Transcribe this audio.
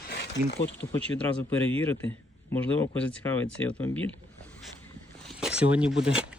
Він код, хто хоче відразу перевірити. Можливо, когось зацікавить цей автомобіль. Сьогодні буде.